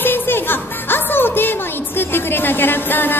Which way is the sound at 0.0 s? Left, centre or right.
Left.